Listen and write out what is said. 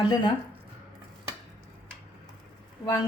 आलं ना वांग.